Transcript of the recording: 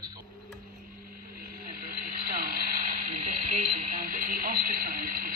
Member of his staff. An investigation found that he ostracized his